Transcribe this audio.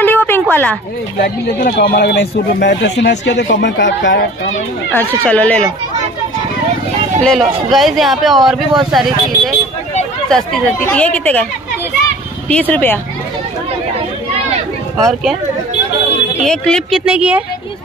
ली वो पिंक वाला? ब्लैक भी लेते ना, कॉमन अगर नहीं सूट मैच से मैच किया तो कॉमन का काम है। अच्छा चलो, ले लो, ले लो। गाइस, यहाँ पे और भी बहुत सारी चीज़ें सस्ती सस्ती। ये कितने का है? 30 रुपया। और क्या, ये क्लिप कितने की है?